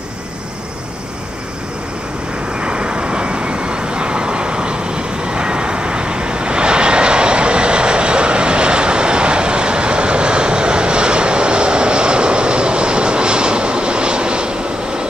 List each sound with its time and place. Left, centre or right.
2.6 s vehicle: centre